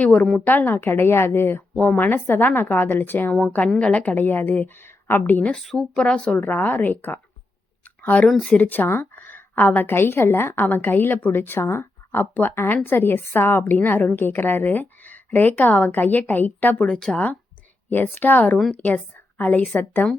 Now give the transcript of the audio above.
ஒரு முட்டாள் நான் கிடையாது. உன் மனசை தான் நான் காதலிச்சேன், உன் கண்களை கிடையாது அப்படின்னு சூப்பராக சொல்கிறா ரேகா. அருண் சிரிச்சான். அவன் கைகளை அவன் கையில் பிடிச்சான். அப்போ ஆன்சர் எஸ்ஸா அப்படின்னு அருண் கேட்குறாரு. ரேகா அவன் கையை டைட்டாக பிடிச்சா. எஸ்டா அருண், எஸ். அலை சத்தம்.